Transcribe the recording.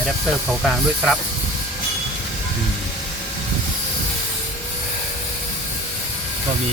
อะแดปเตอร์เผากลางด้วยครับ ก็มี